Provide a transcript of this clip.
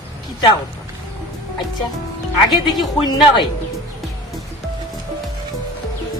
কিতা কথা? আচ্ছা, আগে দেখি কইন্যা পাই।